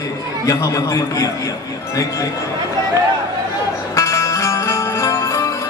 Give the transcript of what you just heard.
यहाँ आमंत्रित किया। Thank you.